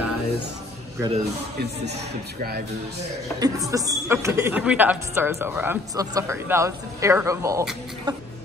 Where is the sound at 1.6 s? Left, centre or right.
Right.